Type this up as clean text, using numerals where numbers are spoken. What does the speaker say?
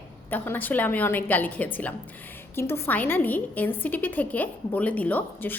তখন আসলে আমি অনেক গালি খেয়েছিলাম। কিন্তু ফাইনালি এনসিটিবি থেকে বলে দিল যে।